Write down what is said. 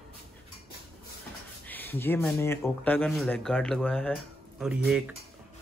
ये मैंने octagon leg guard लगवाया है और ये एक